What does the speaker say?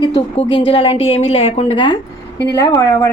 తుక్కు గింజలు అలాంటివి ఏమీ లేకుండా నేను ఇలా.